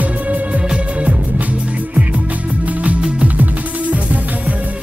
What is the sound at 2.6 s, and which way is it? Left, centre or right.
Music, right.